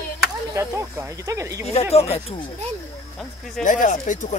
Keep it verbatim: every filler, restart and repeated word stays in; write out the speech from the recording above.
Itatoka, ikitoka ikivunjika. Itatoka tu. Leta tuko.